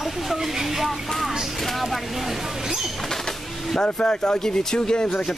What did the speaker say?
Matter of fact, I'll give you 2 games and I can.